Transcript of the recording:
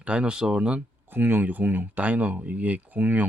Dinosaur는 공룡이죠, 공룡. Dino 이게 공룡.